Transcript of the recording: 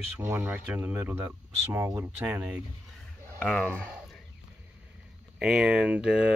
There's one right there in the middle, that small little tan egg. And